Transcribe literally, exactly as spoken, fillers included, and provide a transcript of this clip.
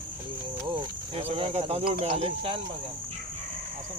खाली हो. हे सगळ्यांका तांदूळ मिळाले. शान बघा. असं.